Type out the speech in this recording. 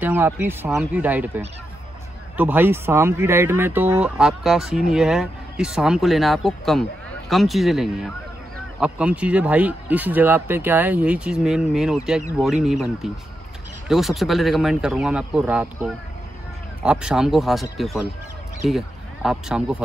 हम आपकी शाम की डाइट पे। तो भाई शाम की डाइट में तो आपका सीन ये है कि शाम को लेना है आपको कम कम चीज़ें लेनी है। अब कम चीज़ें भाई इस जगह पे क्या है, यही चीज़ मेन होती है कि बॉडी नहीं बनती। देखो सबसे पहले रिकमेंड करूँगा मैं आपको रात को आप शाम को खा सकते हो फल, ठीक है, आप शाम को फल।